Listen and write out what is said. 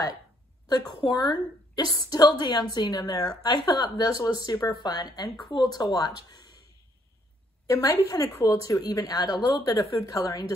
The corn is still dancing in there. I thought this was super fun and cool to watch. It might be kind of cool to even add a little bit of food coloring to